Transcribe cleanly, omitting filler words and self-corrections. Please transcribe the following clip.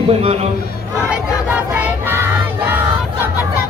Hermano. Juventud 2 de Mayo, son fuerza.